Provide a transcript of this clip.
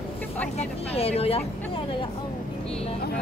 Hienoja, hienoja on kyllä.